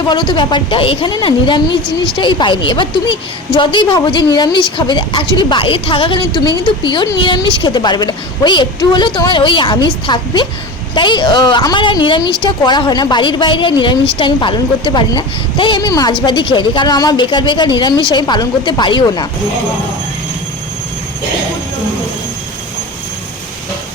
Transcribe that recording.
বলো তো ব্যাপারটা, এখানে না নিরামিষ জিনিসটাই পাইনি। এবার তুমি যতই ভাবো যে নিরামিষ খাবে, অ্যাকচুয়ালি বাইরে থাকাকালীন তুমি কিন্তু পিওর নিরামিষ খেতে পারবে না, ওই একটু হলেও তোমার ওই আমিষ থাকবে। তাই আমার আর নিরামিষটা করা হয় না, বাড়ির বাইরে আর নিরামিষটা আমি পালন করতে পারি না, তাই আমি মাছ ভাতই খেয়ে নিই, কারণ আমার বেকার বেকার নিরামিষ আমি পালন করতে পারিও না।